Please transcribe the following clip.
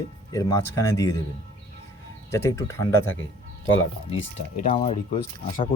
এর মাঝখানে দিয়ে দেবেন, যাতে একটু ঠান্ডা থাকে তলাটা, নিচটা। এটা আমার রিকোয়েস্ট। আশা করি।